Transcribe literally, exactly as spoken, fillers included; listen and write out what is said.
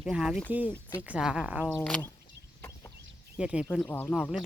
ไปหาวิธีศึกษาเอา เฮ็ดให้เพิ่นออกนอกฤ